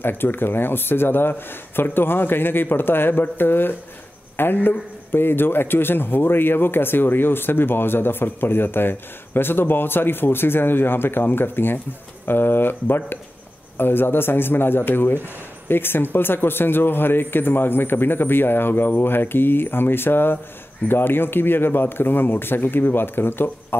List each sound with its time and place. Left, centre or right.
0.0 s a man's voice: left